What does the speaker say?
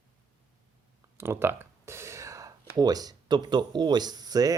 Отак. Ось. Тобто, ось це.